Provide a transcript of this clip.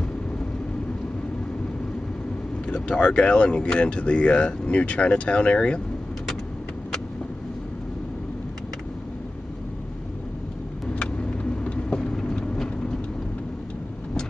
Get up to Argyle and you get into the new Chinatown area.